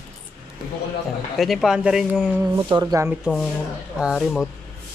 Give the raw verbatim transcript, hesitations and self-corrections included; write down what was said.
Ayan. Pwede paandarin yung motor gamit tong uh, remote.